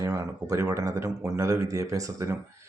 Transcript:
ഉപരിപഠനത്തിനും ഉന്നത വിദ്യാഭ്യാസത്തിനും.